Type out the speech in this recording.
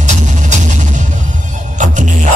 अपने।